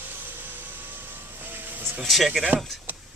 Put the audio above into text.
Let's go check it out.